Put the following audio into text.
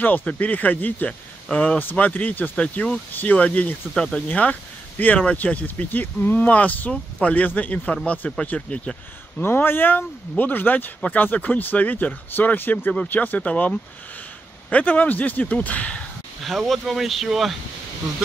Пожалуйста, переходите, смотрите статью «Сила денег. Цитата о деньгах». Первая часть из 5. Массу полезной информации почерпнете. Ну, а я буду ждать, пока закончится ветер. 47 км в час, это вам здесь не тут. А вот вам еще.